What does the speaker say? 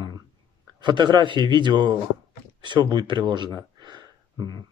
Фотографии, видео, все будет приложено.